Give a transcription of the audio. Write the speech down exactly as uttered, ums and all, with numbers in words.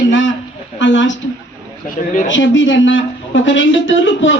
అన్న, ఆ లాస్ట్ షబీర్ అన్న, ఒక రెండు తూర్లు.